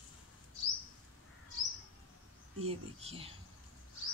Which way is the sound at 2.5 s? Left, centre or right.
Centre.